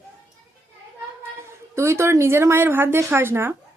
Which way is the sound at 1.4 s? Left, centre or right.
Right.